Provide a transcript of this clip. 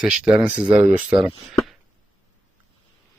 Çeşidlərini sizlərə göstərim.